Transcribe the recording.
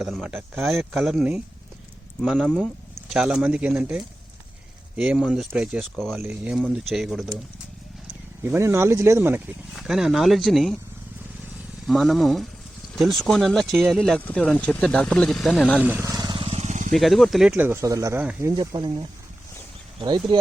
అనమాట. కాయ కలర్ని మనము చాలామందికి ఏంటంటే ఏ మందు స్ప్రే చేసుకోవాలి, ఏ మందు చేయకూడదు, ఇవన్నీ నాలెడ్జ్ లేదు మనకి. కానీ ఆ నాలెడ్జ్ని మనము తెలుసుకోనల్లా చేయాలి. లేకపోతే ఎవరైనా చెప్తే, డాక్టర్లు చెప్తే వినాలి. మీరు మీకు అది కూడా తెలియట్లేదు కదా సోదరులారా, ఏం చెప్పాలి ఇంకా రైతులు.